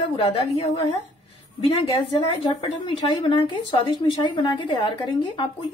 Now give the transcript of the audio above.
बुरादा लिया हुआ है। बिना गैस जलाए झटपट हम मिठाई बना के, स्वादिष्ट मिठाई बना के तैयार करेंगे। आपको।